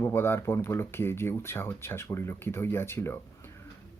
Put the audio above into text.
পদার্পণ উপলক্ষে যে উৎসাহোচ্ছ্বাস পরিলক্ষিত হইয়াছিল,